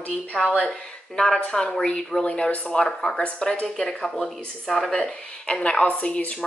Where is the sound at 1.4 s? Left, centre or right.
Left.